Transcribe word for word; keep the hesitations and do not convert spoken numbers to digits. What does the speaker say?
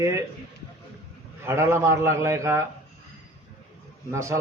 हाडाला मार लागलाय का, नसा.